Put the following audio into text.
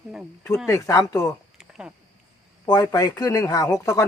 ชุดเลขสามตัว ค่ะ ปล่อยไปคือ156ซะก่อน